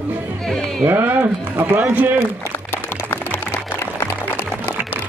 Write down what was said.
Ja, applausje.